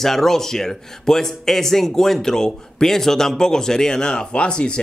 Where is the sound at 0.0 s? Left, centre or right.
Centre.